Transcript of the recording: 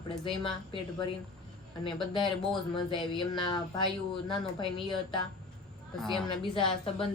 આપણે જમ્યા પેટ ભરીને અને બધાએ બહુ જ મજા આવી. એમના ભાઈઓ, નાનો ભાઈ ને ઈ હતા, પછી એમના બીજા સંબંધ.